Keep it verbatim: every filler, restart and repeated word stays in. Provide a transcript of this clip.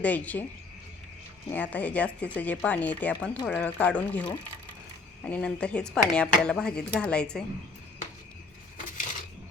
द्यायची. आणि आता हे जास्तीचं जे पाणी आहे ते आपण थोडा वेळ काढून घेऊ आणि नंतर हेच पाणी आपल्याला भाजीत घालायचं आहे.